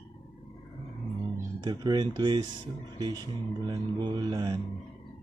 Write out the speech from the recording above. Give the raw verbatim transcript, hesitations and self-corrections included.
Uh, different ways of fishing bulan-bulan.